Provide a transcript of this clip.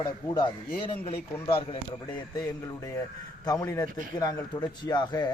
கூடாது. ஏன் எங்களை கொன்றார்கள் என்ற விடயத்தை எங்களுடைய தமிழினத்துக்கு நாங்கள் தொடர்ச்சியாக